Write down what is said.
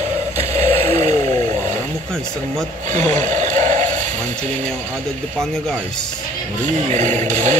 Wow, ngamuk guys, serem banget. Ngancurin yang ada di depannya guys. Ngeri, ngeri, ngeri, ngeri, ngeri.